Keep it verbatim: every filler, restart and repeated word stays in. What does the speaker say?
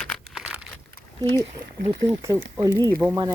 І бутилку олії, бо в мене.